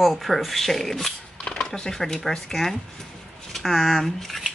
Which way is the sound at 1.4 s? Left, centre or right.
Centre.